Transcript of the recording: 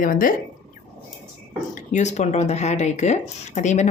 இதை வந்து யூஸ் பண்ணுறோம் இந்த ஹேர் டைக்கு. அதேமாதிரி.